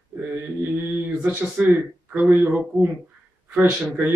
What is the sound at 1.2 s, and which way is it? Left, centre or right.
Speech, centre.